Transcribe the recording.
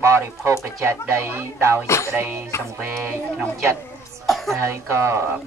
បរិភោគចេតិយដោយសេចក្តីសង្វេគក្នុងចិត្ត ហើយក៏។